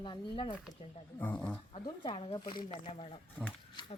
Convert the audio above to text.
നല്ലോണം ഇട്ടിട്ടുണ്ട് അത്. അതും ചാണകപ്പൊടിയും തന്നെ വേണം.